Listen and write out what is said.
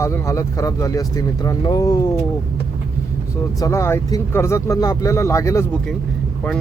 अजून हालत खराब झाली असती मित्रांनो. सो चला, I think कर्जतमधनं आपल्याला लागेलच बुकिंग पण.